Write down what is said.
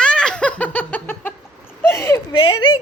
Very.